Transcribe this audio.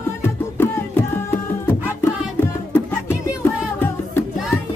Nakupenda. Hapana, lakini wewe usijali.